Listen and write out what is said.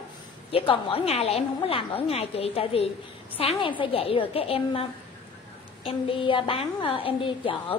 Chứ còn mỗi ngày là em không có làm mỗi ngày chị, tại vì sáng em phải dậy rồi cái em đi bán, em đi chợ.